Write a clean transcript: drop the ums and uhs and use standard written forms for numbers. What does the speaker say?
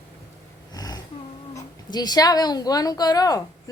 જીશા, હવે ઊંઘવાનું કરો.